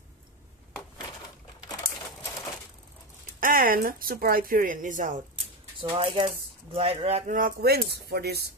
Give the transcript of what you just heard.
And Super Hyperion is out. So I guess Glide Ragnarok wins for this.